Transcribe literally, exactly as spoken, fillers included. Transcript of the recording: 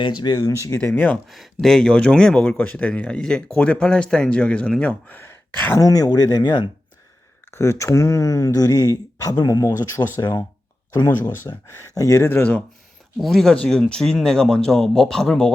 내 집의 음식이 되며 내 여종의 먹을 것이 되니라. 이제 고대 팔레스타인 지역에서는요, 가뭄이 오래되면 그 종들이 밥을 못 먹어서 죽었어요. 굶어 죽었어요. 그러니까 예를 들어서 우리가 지금 주인네가 먼저 뭐 밥을 먹어.